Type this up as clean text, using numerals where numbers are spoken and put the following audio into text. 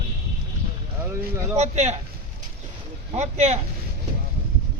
71, 72.